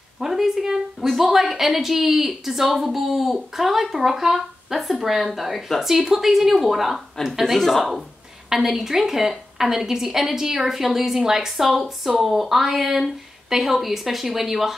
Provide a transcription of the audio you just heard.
What are these again? We bought like energy dissolvable, kind of like Berocca. That's the brand though. So you put these in your water and they dissolve. And then you drink it and then it gives you energy, or if you're losing like salts or iron, they help you, especially when you are